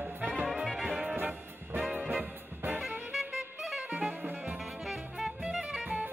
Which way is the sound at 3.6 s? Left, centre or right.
Centre.